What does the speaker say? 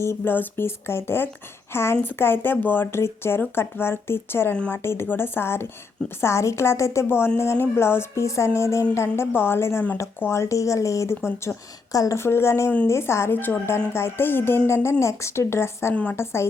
ఈ బ్లౌజ్ పీస్కి అయితే హ్యాండ్స్కి అయితే బార్డర్ ఇచ్చారు, కట్ వర్క్ ఇచ్చారనమాట. ఇది కూడా సారీ క్లాత్ అయితే బాగుంది కానీ బ్లౌజ్ పీస్ అనేది ఏంటంటే బాగాలేదనమాట, క్వాలిటీగా లేదు, కొంచెం కలర్ఫుల్గానే ఉంది సారీ చూడడానికి అయితే. ఇదేంటంటే నెక్స్ట్ డ్రెస్ అనమాట. సైజ్.